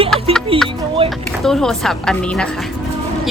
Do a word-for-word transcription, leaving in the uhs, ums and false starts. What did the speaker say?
อันนี้พีคนะเว้ย ตู้โทรศัพท์อันนี้นะคะ